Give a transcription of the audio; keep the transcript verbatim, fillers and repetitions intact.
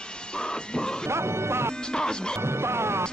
Spasmo. Spasmo.